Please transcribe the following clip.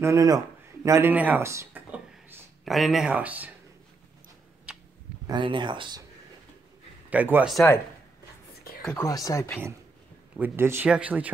No, no, no. Not in the house. Not in the house. Not in the house. Gotta go outside. Gotta go outside, Pin. Wait, did she actually try?